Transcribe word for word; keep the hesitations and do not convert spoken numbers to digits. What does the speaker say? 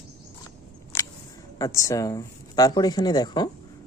আচ্ছা, তারপর এখানে দেখো।